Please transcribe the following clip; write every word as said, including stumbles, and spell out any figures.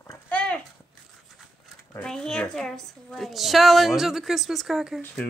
Ugh. My Right, hands here. are sweaty. The challenge One, of the Christmas cracker. Two.